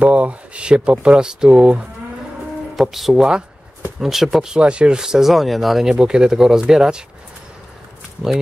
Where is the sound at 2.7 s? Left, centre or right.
Centre.